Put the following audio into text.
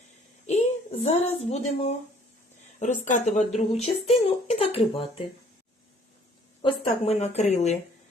І зараз будемо розкатувати другу частину і накривати. Ось так ми накрили.